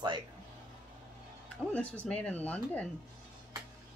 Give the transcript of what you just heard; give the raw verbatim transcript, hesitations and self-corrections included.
Like. Oh, and this was made in London.